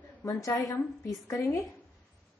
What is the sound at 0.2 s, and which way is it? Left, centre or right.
A woman's voice, left.